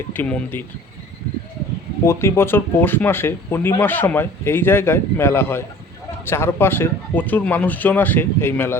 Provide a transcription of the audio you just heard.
একটি মন্দির। প্রতি বছর পৌষ মাসে পূর্ণিমার সময় এই জায়গায় মেলা হয়। চারপাশের প্রচুর মানুষজন আসে এই মেলা।